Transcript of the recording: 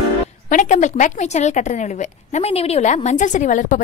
வணக்கம், welcome back my channel கற்றது. நம்ம இந்த வீடியோல மஞ்சள் செடி வளர்ப்பை.